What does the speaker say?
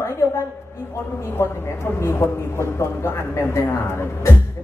หมายเดียวกัน มีคนก็มีคนแหมคนมีคนมีคนจนก็อันแมมใจหาเลย